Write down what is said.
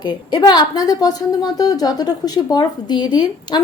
এবার আপনাদের পছন্দ মতো যতটা খুশি বরফ দিয়ে দিন। আমি